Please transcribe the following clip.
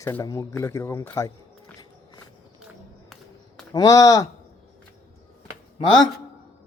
মুখগুলো কীরকম খায়। মা, মা।